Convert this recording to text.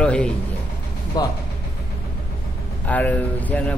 ହେଇଛେ। ବାহ। ଆର୍ ସେନେ।